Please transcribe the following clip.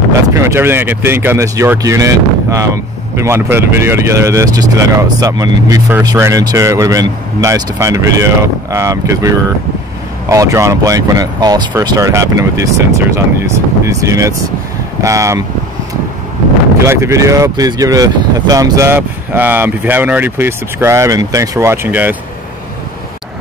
That's pretty much everything I can think on this York unit. Been wanting to put a video together of this just because I know it was something when we first ran into it, it would have been nice to find a video because we were all drawing a blank when it all first started happening with these sensors on these units. If you like the video, please give it a thumbs up. If you haven't already, please subscribe, and thanks for watching, guys.